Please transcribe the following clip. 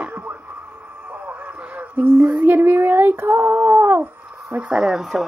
I think this is gonna be really cool. I'm excited. I'm still